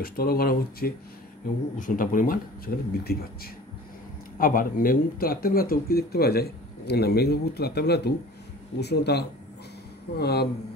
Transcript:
স্তরও গরম হচ্ছে এবং উষ্ণতার পরিমাণ সেখানে বৃদ্ধি পাচ্ছে। আবার মেঘমুক্ত রাত্রেবেলাতেও কী দেখতে পাওয়া যায় না, মেঘমুক্ত রাত্রেবেলাতেও উষ্ণতা।